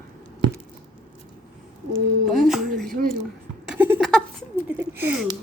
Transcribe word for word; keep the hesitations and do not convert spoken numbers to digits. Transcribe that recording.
오, 얘 점점 이상해져. 같은데. 응.